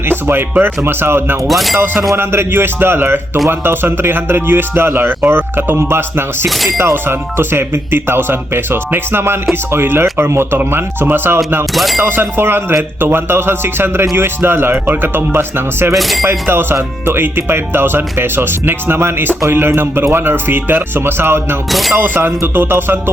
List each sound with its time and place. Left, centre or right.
0.1 s music: right
0.9 s speech: right
1.5 s speech: centre
1.8 s speech: right
6.5 s speech: centre
6.7 s speech: right
11.7 s speech: centre
11.9 s speech: right
16.0 s speech: centre
16.2 s speech: right
21.7 s speech: centre
21.9 s speech: right